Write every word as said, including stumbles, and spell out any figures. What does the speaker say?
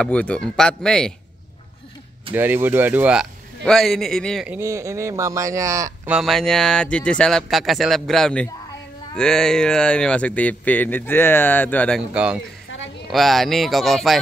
Rabu tuh empat Mei dua ribu dua puluh dua. Wah, ini ini ini ini mamanya mamanya Cici seleb, kakak selebgram nih. Ya, ini masuk T V ini dia tuh ada engkong. Wah, ini Koko Fai.